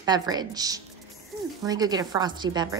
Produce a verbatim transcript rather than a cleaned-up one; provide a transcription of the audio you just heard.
Beverage. Let me go get a frosty beverage.